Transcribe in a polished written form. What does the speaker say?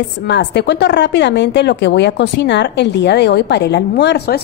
Es más, te cuento rápidamente lo que voy a cocinar el día de hoy para el almuerzo. Es